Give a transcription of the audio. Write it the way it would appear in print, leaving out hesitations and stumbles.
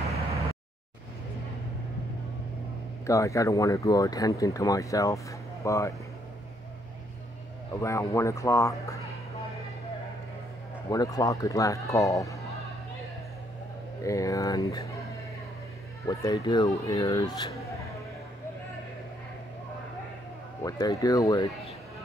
Guys, I don't want to draw attention to myself, but around 1 o'clock, 1 o'clock is last call, and what they do is